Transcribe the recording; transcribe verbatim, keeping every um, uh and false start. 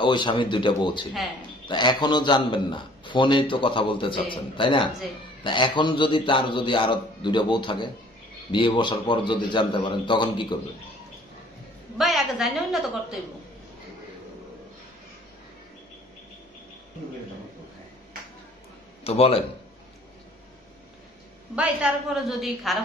ওই স্বামীর দুইটা বউ ছিল। হ্যাঁ। তা এখনো জানবেন না, ফোনেই তো কথা বলতে চাচ্ছেন, তাই না? জি। তা এখন যদি তার যদি আরো দুইটা বউ থাকে, বিয়ে বসার পর যদি জানতে পারেন তখন কি করবেন? ভাই আগে জানি না তো করতে হইব। তো বলেন। ভাই তারপরে যদি খারাপ।